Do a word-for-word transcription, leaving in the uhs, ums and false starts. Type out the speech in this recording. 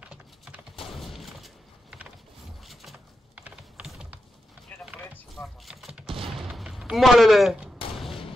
Малеле!